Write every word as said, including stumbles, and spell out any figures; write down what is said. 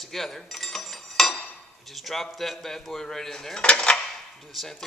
Together. We just drop that bad boy right in there. Do the same thing.